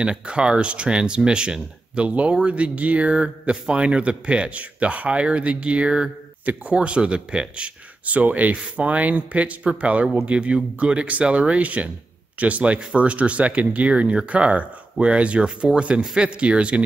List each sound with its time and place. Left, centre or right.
0.0 s speech: centre